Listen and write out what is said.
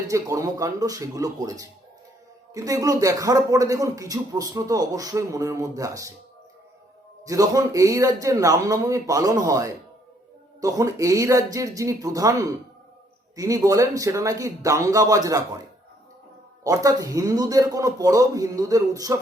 যে কর্মকাণ্ড সেগুলো করেছে। কিন্তু এগুলো দেখার পরে দেখুন, কিছু প্রশ্ন তো অবশ্যই মনের মধ্যে আসে যে যখন এই রাজ্যের রামনবমী পালন হয় তখন এই রাজ্যের যিনি প্রধান তিনি বলেন সেটা নাকি দাঙ্গাবাজরা করে, অর্থাৎ হিন্দুদের কোনো পরব, হিন্দুদের উৎসব।